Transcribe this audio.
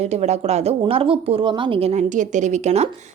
விடக்கூடாது. உணர்வு பூர்வமாக நீங்கள் நன்றியை தெரிவிக்கணும்.